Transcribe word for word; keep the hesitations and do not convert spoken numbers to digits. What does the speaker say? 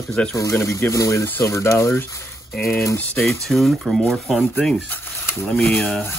because that's where we're gonna be giving away the silver dollars. And stay tuned for more fun things. So let me uh,